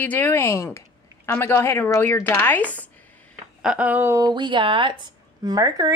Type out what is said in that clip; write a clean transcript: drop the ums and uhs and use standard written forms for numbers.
You doing? I'm going to go ahead and roll your dice. Uh-oh, we got Mercury.